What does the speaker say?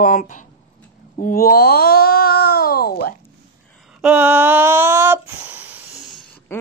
Bump. Whoa! Up.